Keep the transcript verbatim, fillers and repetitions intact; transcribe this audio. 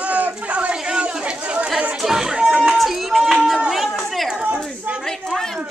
That's teamwork from the team in the wings there. Right on.